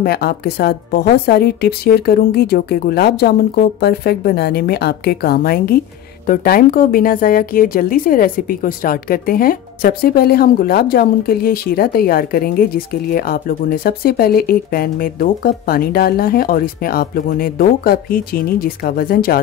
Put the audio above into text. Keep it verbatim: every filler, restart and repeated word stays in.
मैं आपके साथ बहुत सारी टिप्स शेयर करूंगी जो कि गुलाब जामुन को परफेक्ट बनाने में आपके काम आएंगी। तो टाइम को बिना ज़ाया किए जल्दी से रेसिपी को स्टार्ट करते हैं। सबसे पहले हम गुलाब जामुन के लिए शीरा तैयार करेंगे, जिसके लिए आप लोगों ने सबसे पहले एक पैन में दो कप पानी डालना है और इसमें आप लोगों ने दो कप ही चीनी, जिसका वज़न चार।